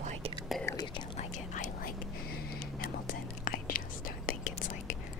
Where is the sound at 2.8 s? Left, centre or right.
Left.